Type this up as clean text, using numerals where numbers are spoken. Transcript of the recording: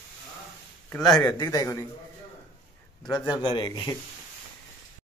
किला रहा दिखता है कोनी, दरवाजा में जा रहे।